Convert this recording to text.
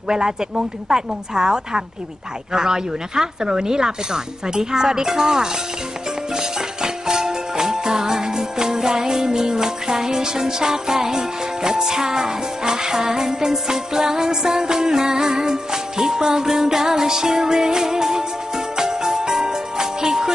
เวลา 7 โมงถึง 8 โมงเช้าทางทีวีไทยค่ะ เรารออยู่นะคะสำหรับวันนี้ลาไปก่อน สวัสดีค่ะ สวัสดีค่ะ แต่ก่อนแต่ไรมีว่าใครชนชาติใด รสชาติอาหารเป็นสื่อกลางสร้างตำนานที่บอกเรื่องราวและชีวิต ให้คุณ